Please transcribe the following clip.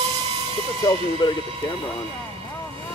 Something tells me we better get the camera on.